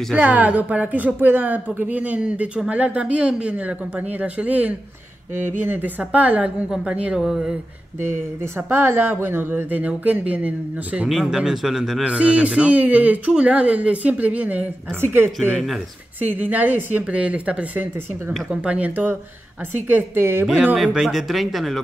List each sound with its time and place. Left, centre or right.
0.1 s speech: right
5.3 s speech: right
7.2 s a man's voice: centre
8.0 s speech: right
11.2 s a man's voice: centre
12.0 s speech: right
15.0 s speech: right
16.2 s speech: right
17.0 s speech: right
19.9 s speech: right
21.0 s speech: centre